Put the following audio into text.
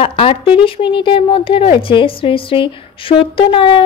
38 মিনিটের মধ্যে রয়েছে শ্রী শ্রী সত্যনারায়ণ।